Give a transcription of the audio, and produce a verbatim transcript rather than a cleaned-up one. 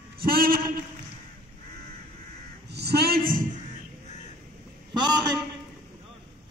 Seven, six, five.